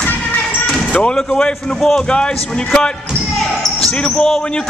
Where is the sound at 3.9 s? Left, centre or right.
Centre.